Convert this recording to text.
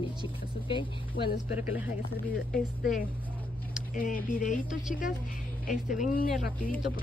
Chicas, ok. Bueno, espero que les haya servido este videíto, chicas. Vine rapidito.